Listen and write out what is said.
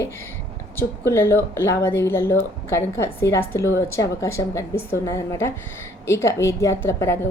చుక్కులలో లావాదేవీలలో కనుక స్థిరాస్తులు వచ్చే అవకాశం కనిపిస్తున్నాయన్నమాట. ఇక విద్యార్థుల పరంగా.